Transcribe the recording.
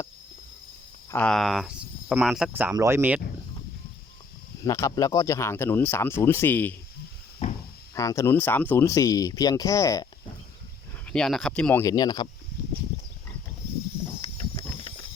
ประมาณสัก 300 เมตร นะครับ แล้วก็จะห่างถนน 304 ห่างถนน 304 เพียงแค่ เนี่ยนะครับที่มองเห็นเนี่ยนะครับ